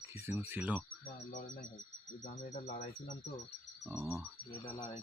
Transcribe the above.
কি যেন ছিল। না, লড়ে নাই ভাই, ওই আমি এটা লড়াইছিলাম তো। ও। এটা লড়াই।